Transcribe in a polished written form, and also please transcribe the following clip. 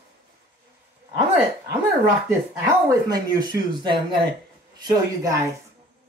I'm gonna rock this out with my new shoes that I'm gonna show you guys.